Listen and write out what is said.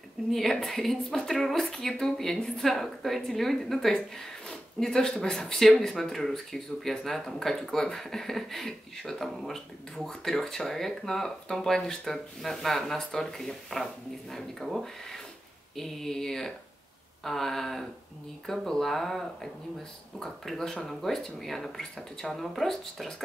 Нет, я не смотрю русский YouTube, я не знаю, кто эти люди. Ну, то есть, не то чтобы я совсем не смотрю русский YouTube, я знаю там Катю Клэп, еще там, может быть, двух-трех человек, но в том плане, что настолько я, правда, не знаю никого. И Ника была одним из, ну, как приглашенным гостем, и она просто отвечала на вопросы, что-то рассказывала.